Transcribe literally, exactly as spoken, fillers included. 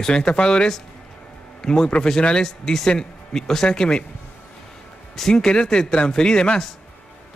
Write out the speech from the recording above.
Son estafadores muy profesionales, dicen, o sea, es que me, sin querer te transferí de más.